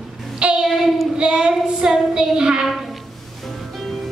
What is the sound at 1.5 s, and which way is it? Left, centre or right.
Child singing, centre.